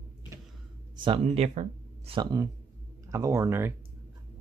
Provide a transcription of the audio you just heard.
Something different, something out of the ordinary.